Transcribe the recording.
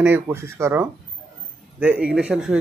की कोशिश कर रहा हूँ। Ignition switch.